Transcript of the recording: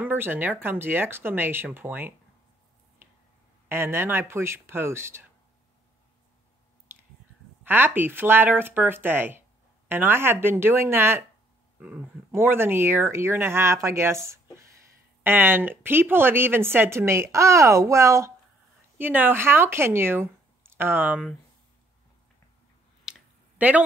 Numbers, and there comes the exclamation point. And then I push post. Happy Flat Earth birthday. And I have been doing that more than a year, a year and a half, I guess. And people have even said to me, oh, well, you know, how can you, they don't